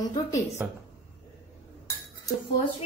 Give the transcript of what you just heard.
To taste. So first we